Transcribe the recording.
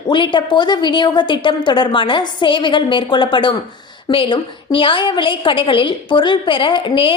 உள்ளிட்ட பொது விநியோக திட்டம் தொடர்பான சேவைகள் மேற்கொள்ளப்படும். மேலும் நியாய விலை கடைகளில் பொருள் பெற.